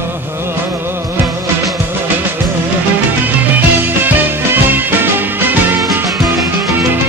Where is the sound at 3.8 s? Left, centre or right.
Right.